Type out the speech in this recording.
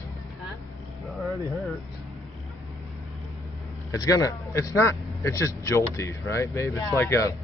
Huh? It already hurts. It's gonna, it's not, it's just jolty, right, babe? It's like a.